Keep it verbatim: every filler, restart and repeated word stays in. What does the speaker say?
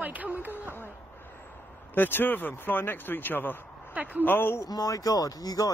Wait, can we go that way? There's two of them flying next to each other. That can we... Oh my god, you guys.